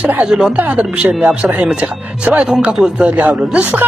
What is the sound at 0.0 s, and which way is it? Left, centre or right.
Speech, centre.